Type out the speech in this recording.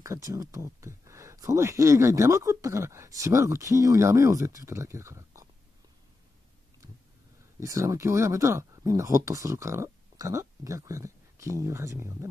か、中東って。その弊害出まくったから、しばらく金融やめようぜって言っただけやから。イスラム教やめたらみんなホッとするからかな。逆やで。金融始めようね。